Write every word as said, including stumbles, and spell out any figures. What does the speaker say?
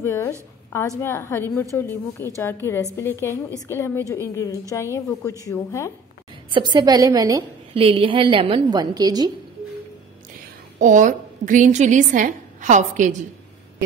Viewers, आज मैं हरी मिर्च और लीमू के अचार की रेसिपी लेके आई हूँ। इसके लिए हमें जो इंग्रेडिएंट चाहिए वो कुछ यूँ है। सबसे पहले मैंने ले लिया है लेमन वन के जी और ग्रीन चिलीज हैं हाफ के जी।